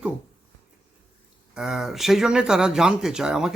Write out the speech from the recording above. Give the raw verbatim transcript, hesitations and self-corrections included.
তো সেই জন্যে তারা জানতে চায় আমাকে।